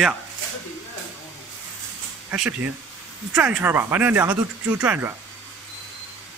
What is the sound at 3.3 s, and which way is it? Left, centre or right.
Speech, centre.